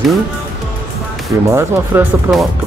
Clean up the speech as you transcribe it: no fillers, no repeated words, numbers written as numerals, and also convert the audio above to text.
E mais uma fresta para